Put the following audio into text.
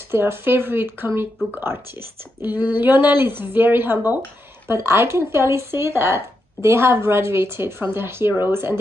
Their favorite comic book artist. Lionel is very humble, but I can fairly say that they have graduated from their heroes and